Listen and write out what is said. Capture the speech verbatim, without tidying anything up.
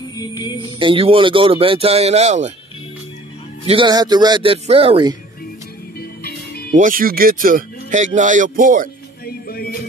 And you want to go to Bantayan Island, you're gonna have to ride that ferry once you get to Hagnaya Port.